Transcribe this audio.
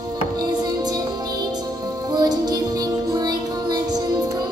Isn't it neat? Wouldn't you think my collection's